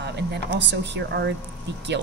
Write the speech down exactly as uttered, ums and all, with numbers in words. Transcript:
Um, and then also here are the gills.